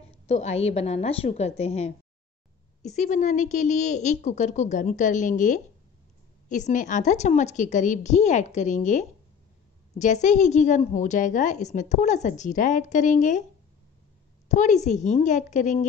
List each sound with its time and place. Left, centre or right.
0.3 s a woman's voice: left
14.5 s a woman's voice: left